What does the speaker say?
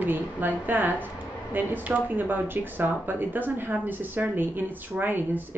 Like that, then it's talking about jigsaw, but it doesn't have necessarily in its writing,